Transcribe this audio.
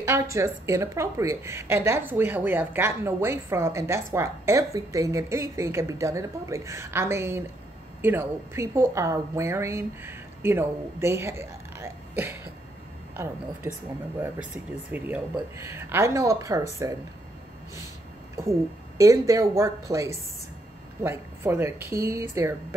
Are just inappropriate. And that's what we have gotten away from. And that's why everything and anything can be done in the public. I mean, people are wearing, you know, I don't know if this woman will ever see this video, but I know a person who in their workplace, like for their keys, their